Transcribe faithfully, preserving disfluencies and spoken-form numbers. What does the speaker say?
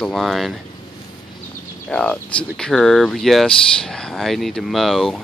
The line out to the curb. Yes, I need to mow.